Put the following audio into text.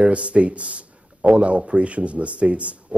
States, all our operations in the states.